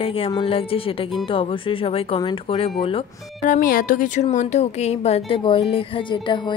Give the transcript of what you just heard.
কেমন লাগছে সেটা কিন্তু অবশ্যই সবাই কমেন্ট করে বলো। আর আমি এত কিছুর মধ্যে ওকে এই বার্থডে বয় লেখা যেটা হয়।